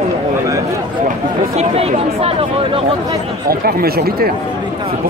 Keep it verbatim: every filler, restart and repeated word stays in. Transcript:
Leur, leur plus grosse Ils payent comme ça leur, leur retraite. En part majoritaire. C'est pour